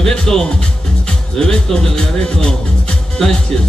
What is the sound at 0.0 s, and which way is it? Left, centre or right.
Speech, left.